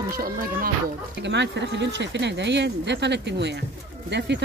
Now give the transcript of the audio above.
ما شاء الله يا جماعة كبار. يا جماعة الفراخ اللي أنتم شايفينها ده هي ده ثلاث أنواع، ده في.